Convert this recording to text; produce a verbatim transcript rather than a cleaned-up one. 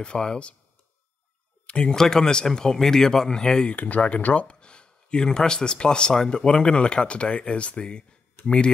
Files. You can click on this import media button here, you can drag and drop. You can press this plus sign, but what I'm gonna look at today is the media.